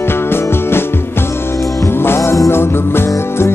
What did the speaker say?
Μάλλον.